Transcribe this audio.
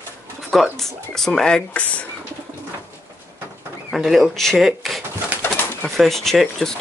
I've got some eggs and a little chick. My first chick just